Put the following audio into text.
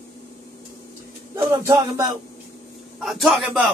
Know what I'm talking about? I'm talking about.